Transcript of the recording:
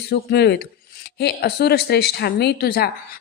सुख मिळवितो. हे असुरश्रेष्ठा, मी तुझा.